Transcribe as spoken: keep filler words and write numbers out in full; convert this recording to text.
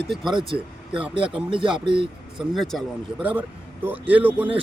નૈતિક ફરજ છે કે આપણી આ કંપની છે, આપણી સમજીને જ ચાલવાનું છે, બરાબર? તો એ લોકોને.